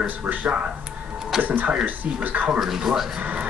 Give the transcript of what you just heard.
Were shot. This entire seat was covered in blood.